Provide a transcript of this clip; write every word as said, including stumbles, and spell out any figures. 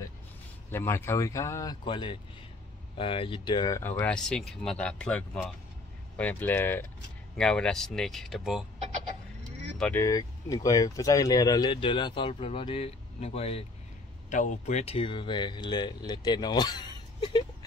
Le marka wi ka kwa le yid awa sink mata plug ma kwa ple ngawa snake tabo bade ni kwa pata le ra le de la tol pla de ni kwa tau pwe thi ve le le te no.